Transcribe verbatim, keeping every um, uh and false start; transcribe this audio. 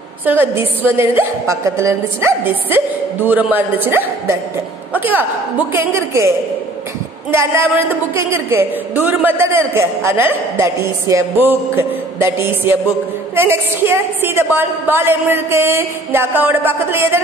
சொல்லுங்க. திஸ் வந்து என்னது? பக்கத்துல இருந்துச்சுன்னா திஸ், தூரமா இருந்துச்சுன்னா தட். ஓகேவா? புக் எங்க இருக்கு? இந்த அண்ணா வந்து புக் எங்க இருக்கு? தூரமா தானே இருக்கு. அதனால that is a book, that is a book. Next here see the ball. Ball எங்க இருக்கு? இந்த அக்காவோட பக்கத்துல. எதை?